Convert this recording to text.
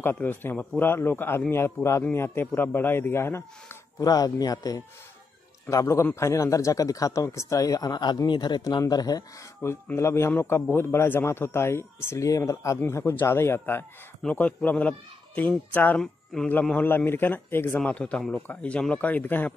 आते हैं दोस्तों। यहाँ पर पूरा लोग आदमी, पूरा आदमी आते हैं, पूरा बड़ा ईदगाह है ना, पूरा आदमी आते हैं। तो आप लोग हम फाइनल अंदर जाकर दिखाता हूँ किस तरह आदमी इधर इतना अंदर है। मतलब ये हम लोग का बहुत बड़ा जमात होता है, इसलिए मतलब आदमी यहाँ कुछ ज़्यादा ही आता है। हम लोग का पूरा मतलब 3-4 मतलब मोहल्ला मिलकर ना एक जमात होता है हम लोग का। ये जो हम लोग का ईदगाह है।